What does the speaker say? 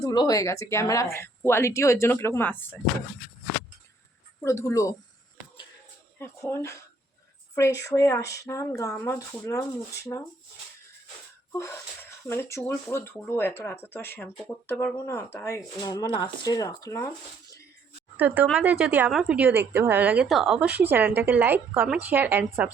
ধুলো হয়ে গেছে, ক্যামেরা কোয়ালিটিও এর জন্য কিরকম আসছে, পুরো ধুলো। এখন ফ্রেশ হয়ে আসলাম, গা মা ধুলাম মুছলাম। উফ, মানে চুল পুরো ধুলো, এত রাতে তো আর শ্যাম্পু করতে পারবো না, তাই নর্মাল আঁচড়ে রাখলাম। তো তোমাদের যদি আমার ভিডিও দেখতে ভালো লাগে তো অবশ্যই চ্যানেলটাকে like, comment, share and subscribe.